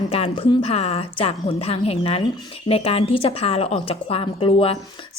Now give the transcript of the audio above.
การพึ่งพาจากหนทางแห่งนั้น ในการที่จะพาเราออกจากความกลัว